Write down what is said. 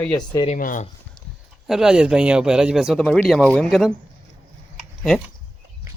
આવી ગયા શેરીમાં. રાજેશભાઈ અહીંયા ઉપર. રાજેશભાઈ, શું તમારા વિડીયામાં આવું એમ કહેતા ને? હે?